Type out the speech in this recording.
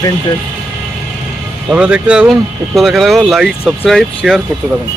আপনারা দেখতে থাকুন উৎকলা খেলা, like subscribe share করতে থাকুন।